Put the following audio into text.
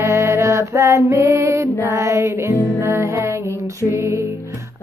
Up at midnight in the hanging tree.